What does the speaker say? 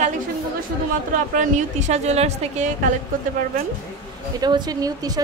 কালেকশনগুলো শুধুমাত্র আপনারা নিউ তিশা জুয়েলার্স থেকে কালেক্ট করতে পারবেন। এটা হচ্ছে নিউ তিশা।